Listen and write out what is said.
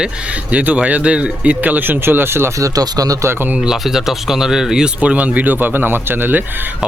যেহেতু ভাইয়াদের ঈদ কালেকশন চলে আসছে লাফিজা টপস কর্নার, তো এখন লাফিজা টপস কর্নারের ইউজ পরিমাণ ভিডিও পাবেন আমার চ্যানেলে।